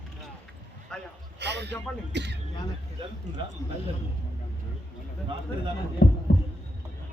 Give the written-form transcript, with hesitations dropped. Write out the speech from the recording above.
అయ్యా, కాబట్టి చెప్పండి.